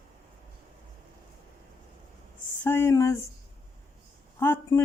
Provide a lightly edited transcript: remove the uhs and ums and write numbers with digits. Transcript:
Sayımız 60.